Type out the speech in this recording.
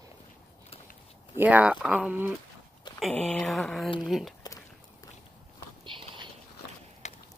Yeah, and.